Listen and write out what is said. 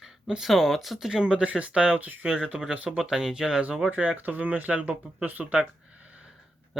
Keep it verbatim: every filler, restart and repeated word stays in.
No co, co tydzień będę się starał, coś czuję, że to będzie sobota, niedziela, zobaczę, jak to wymyślę, albo po prostu tak.